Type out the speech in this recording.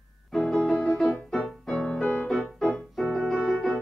(no speech)